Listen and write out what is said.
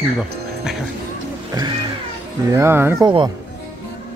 ཡ་ཨ་ནི་ཁོ་གོ།